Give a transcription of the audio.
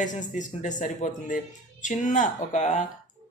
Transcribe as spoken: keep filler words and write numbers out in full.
Licence తీసుకుంటే సరిపోతుంది. చిన్న ఒక.